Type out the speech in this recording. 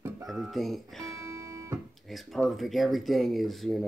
Everything is perfect. Everything is,